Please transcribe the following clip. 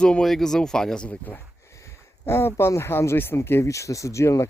Mojego zaufania zwykle. A pan Andrzej Stankiewicz to jest oddzielna